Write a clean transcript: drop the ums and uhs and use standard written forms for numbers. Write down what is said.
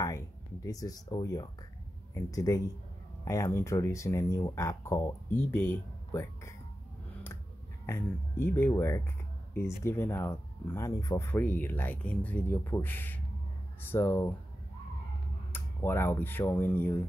Hi, this is Oyok, and today I am introducing a new app called eBay Work. And eBay Work is giving out money for free, like in video push. So what I'll be showing you